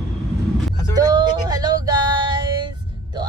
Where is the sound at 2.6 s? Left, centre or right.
Centre.